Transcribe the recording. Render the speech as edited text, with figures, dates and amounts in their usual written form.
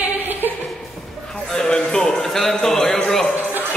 Salento. Salento, yo bro.